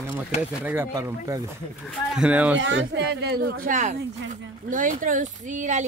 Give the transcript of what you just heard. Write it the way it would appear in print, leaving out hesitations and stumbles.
Tenemos 13 reglas para romper. Tenemos antes de duchar, no introducir.